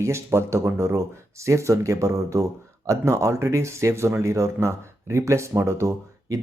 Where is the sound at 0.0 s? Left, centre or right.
Right.